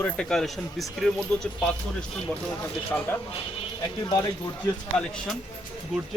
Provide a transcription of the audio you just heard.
একটা কালেকশন, বিস্কিটের মধ্যে হচ্ছে পাথর স্টোন বসানো থাকবে শালটা, একেবারে গর্জিয়াস কালেকশন, gorgeous.